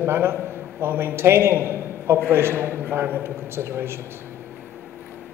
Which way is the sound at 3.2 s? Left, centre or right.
Right.